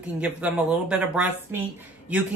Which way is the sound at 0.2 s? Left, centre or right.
Centre.